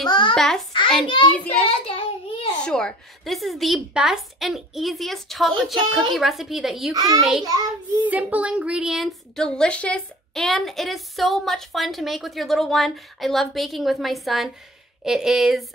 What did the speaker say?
Best and easiest. Sure. This is the best and easiest chocolate chip cookie recipe that you can make. Simple ingredients, delicious, and it is so much fun to make with your little one. I love baking with my son. It is